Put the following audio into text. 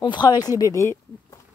On fera avec les bébés.